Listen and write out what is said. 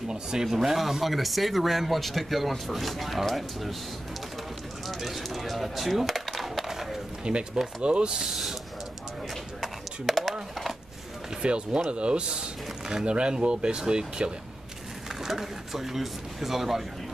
You want to save the Rend? I'm going to save the Rend. Why don't you take the other ones first? All right, so there's basically two. He makes both of those. Two more. He fails one of those, and the Rend will basically kill him. Okay, so you lose his other bodyguard.